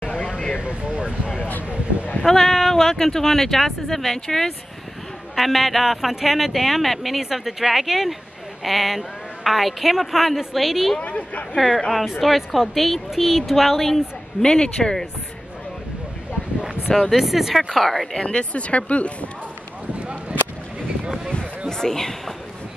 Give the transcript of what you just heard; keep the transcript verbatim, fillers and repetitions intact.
Hello, welcome to one of Joss's Adventures. I'm at uh, Fontana Dam at Minis of the Dragon, and I came upon this lady. Her uh, store is called Dainty Dwellings Miniatures. So this is her card, and this is her booth. You see.